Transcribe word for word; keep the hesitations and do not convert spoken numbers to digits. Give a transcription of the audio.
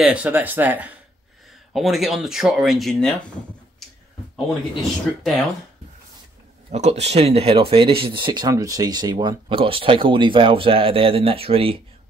Yeah, so that's that. I want to get on the Trotter engine now. I want to get this stripped down. I've got the cylinder head off here. This is the six hundred c c one. I've got to take all the valves out of there, then that's ready.